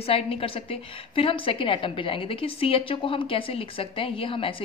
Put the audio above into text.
Decide नहीं कर सकते। फिर हम सेकेंड एटम पे जाएंगे। देखिए CHO को हम कैसे लिख सकते हैं, ये हम ऐसे।